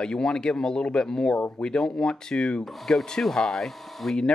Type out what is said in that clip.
You want to give them a little bit more. We don't want to go too high. We